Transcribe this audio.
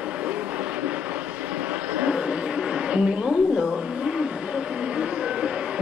Mi mundo.